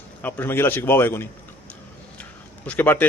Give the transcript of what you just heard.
आपस में गिला शिकवा हुआ कोनी। उसके बाद।